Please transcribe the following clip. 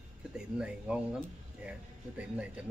Cái tiệm này ngon lắm. Dạ, cái tiệm này.